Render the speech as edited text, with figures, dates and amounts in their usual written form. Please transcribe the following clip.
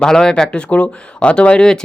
ভালোভাবে প্র্যাকটিস করো। অথবা রয়েছে।